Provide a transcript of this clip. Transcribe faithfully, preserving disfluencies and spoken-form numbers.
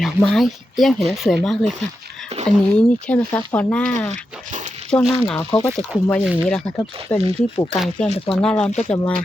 ดอกไม้เอี้ยงเห็นแล้วสวยมากเลยค่ะ อันนี้นี่ใช่ไหมคะพอหน้า ช่วงหน้าหนาวเขาก็จะคุมไว้อย่างนี้แหละค่ะ ถ้าเป็นที่ปลูกกลางแจ้งแต่พอหน้าร้อนก็จะมา